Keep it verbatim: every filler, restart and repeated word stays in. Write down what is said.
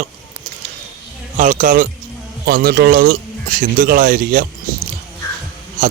ആൾക്കാർ വന്നിട്ടുള്ളത് ഹിന്ദുക്കളായിരിക്കാം.